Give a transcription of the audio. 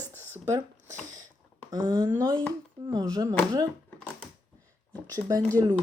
Super. No i może. Czy będzie ludzi?